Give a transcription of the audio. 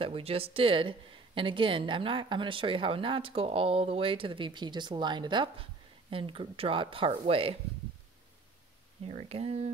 That we just did. And again, I'm going to show you how not to go all the way to the VP, just line it up and draw it part way. Here we go.